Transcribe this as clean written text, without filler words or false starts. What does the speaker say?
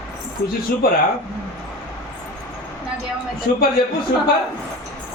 ఖుషి సూపరా? నాకేమో. సూపర్ చెప్పు, సూపర్.